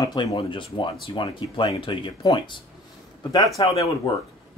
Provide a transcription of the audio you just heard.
To play more than just once. You want to keep playing until you get points. But that's how that would work.